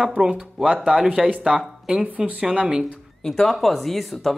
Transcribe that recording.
Pronto, o atalho já está em funcionamento. Então após isso, talvez